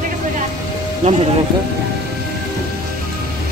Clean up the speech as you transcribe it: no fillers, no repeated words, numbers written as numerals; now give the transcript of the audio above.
Nam sa.